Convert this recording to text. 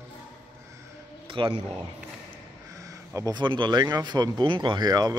dran war. Aber von der Länge vom Bunker her